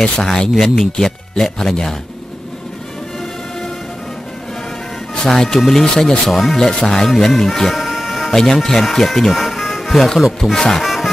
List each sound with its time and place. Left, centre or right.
0.0 s speech: centre
5.1 s speech: centre
6.6 s speech: centre
7.7 s music: centre
8.3 s speech: centre
9.0 s music: centre
10.5 s speech: centre
10.8 s music: centre